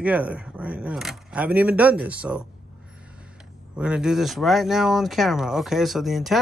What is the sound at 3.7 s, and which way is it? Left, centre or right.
Speech, centre.